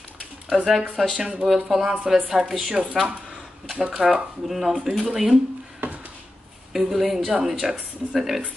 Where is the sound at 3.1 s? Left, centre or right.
Right.